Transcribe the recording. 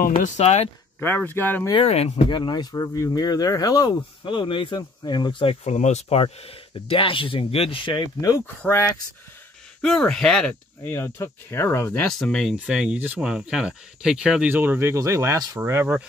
On this side, driver's got a mirror, and we got a nice rear view mirror there. Hello, hello, Nathan. And looks like for the most part, the dash is in good shape. No cracks. Whoever had it, you know, took care of it. That's the main thing. You just want to kind of take care of these older vehicles. They last forever.